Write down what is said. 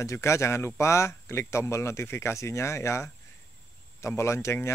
Dan juga jangan lupa klik tombol notifikasinya ya, tombol loncengnya.